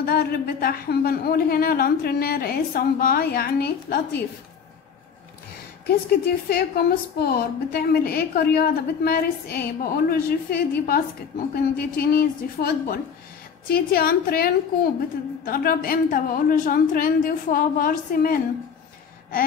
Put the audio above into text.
المدرب بتاعهم؟ بنقول هنا l'entraîneur est sympa، يعني لطيف. Qu'est-ce que tu fais comme sport؟ بتعمل إيه كرياضة؟ بتمارس إيه؟ بقوله je fais du basket، ممكن du tennis، du football. Tu t'entraînes quand؟ بتتدرب إمتى؟ بقوله j'entraîne deux fois par semaine.